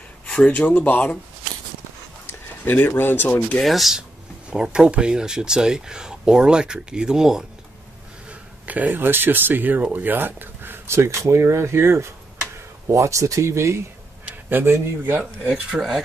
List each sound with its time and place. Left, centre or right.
0.5 s speech: left
2.6 s speech: left
3.6 s speech: centre
4.5 s speech: centre
8.3 s speech: right
12.8 s speech: right
14.5 s speech: right
15.7 s speech: centre